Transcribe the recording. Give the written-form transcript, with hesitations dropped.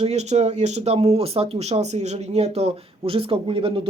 Jeszcze dam mu ostatnią szansę, jeżeli nie, to łożyska ogólnie będą do